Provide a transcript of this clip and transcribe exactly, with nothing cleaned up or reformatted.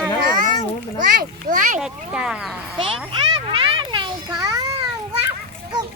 ว้ายว้าย เป็ดจ๋า เป็ดอาบน้ำในคลองว้าย